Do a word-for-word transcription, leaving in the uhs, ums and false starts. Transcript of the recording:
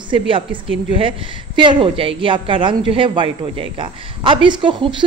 उससे भी आपकी स्किन जो है फेयर हो जाएगी, आपका रंग जो है वाइट हो जाएगा। अब इसको खूबसूरत।